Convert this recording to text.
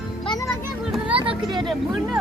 Bana bakın, burnuna dokunuyorum. Burnu.